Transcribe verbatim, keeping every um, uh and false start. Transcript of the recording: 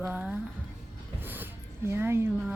Yan, yung mga